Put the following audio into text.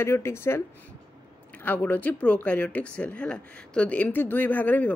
Eukaryotic cell, ଆଉ ଗୋଟେ ଅଛି ପ୍ରୋକାରିଓଟିକ୍ ସେଲ୍, ହେଲା। ତ ଏମିତି ଦୁଇ ଭାଗରେ ବିଭକ୍ତ।